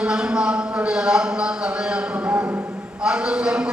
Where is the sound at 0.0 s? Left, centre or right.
Centre.